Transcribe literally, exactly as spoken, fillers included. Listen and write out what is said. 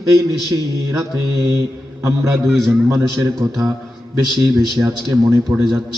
এই নিশি রাতে আমরা দুইজন মানুষের কথা বেশি বেশি আজকে মনে পড়ে যাচ্ছে।